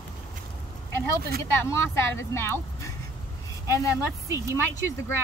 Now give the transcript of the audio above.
And help him get that moss out of his mouth. And then let's see, he might choose the grass.